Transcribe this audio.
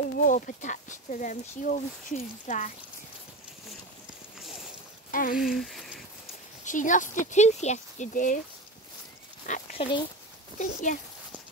Rope attached to them. She always chews that. She lost a tooth yesterday, actually, didn't you?